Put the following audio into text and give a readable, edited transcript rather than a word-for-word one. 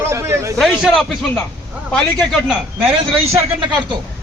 Register office मधनं, पालिकेकडनं, marriage register कडनं काढतो.